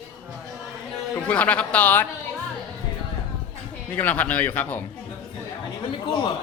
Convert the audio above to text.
กลุ่มคุณทำอะไรครับตอด นี่กำลังผัดเนยอยู่ครับผม ไม่มีกุ้งเหรอ?